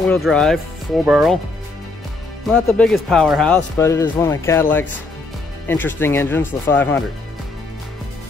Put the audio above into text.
Wheel drive, 4-barrel. Not the biggest powerhouse, but it is one of Cadillac's interesting engines, the 500.